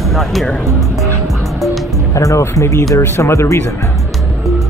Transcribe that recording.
Not here. I don't know if maybe there's some other reason.